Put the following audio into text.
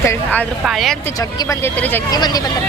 ಆದ್ರ ಪಾಳೆ ಅಂತ ಜಗ್ಗಿ ಬಂದೈತ್ರಿ, ಜಗ್ಗಿ ಮಂದಿ ಬಂದಾರ.